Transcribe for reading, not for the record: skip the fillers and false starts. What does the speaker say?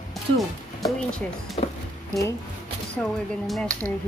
2 inches. Okay, so we're gonna measure.